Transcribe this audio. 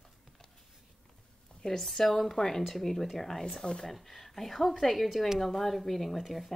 It is so important to read with your eyes open. I hope that you're doing a lot of reading with your family.